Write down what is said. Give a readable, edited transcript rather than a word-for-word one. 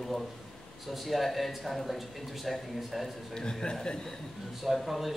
Look. So see, it's kind of like intersecting his head, so you can do that. So I probably.